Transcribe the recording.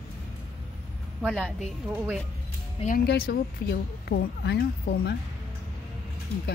Wala, di uuwi. Ayan guys, oh, ano, Puma.